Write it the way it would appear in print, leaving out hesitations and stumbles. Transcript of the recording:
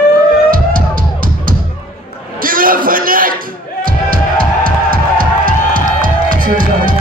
Give it up for Nick! Cheers,